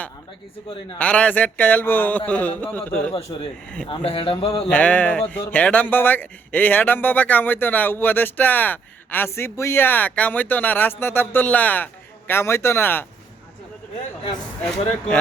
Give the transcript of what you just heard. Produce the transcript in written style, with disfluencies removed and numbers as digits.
আমরা কিছু করি না। হারায় সেট খাইলবো। আমরা হেডাম বাবা দরবার শরীফ, আমরা হেডাম বাবা, লালন হ্যাঁ, বাবার দরবার। হেডাম বাবা, এই হেডাম বাবা কাম হইতো না, উপদেষ্টা আসিফ ভুইয়া কাম হইতো না, হাসনাত আব্দুল্লাহ কাম হইতো না। এবারে।